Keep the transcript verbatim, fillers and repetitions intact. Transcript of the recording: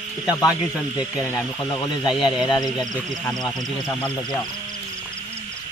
এটা বাগিচান দেখে আমি কলে কলে যাই আর এরা রেগার দেখি খানো আছেন, ঠিক আছে, আমার লগে আও।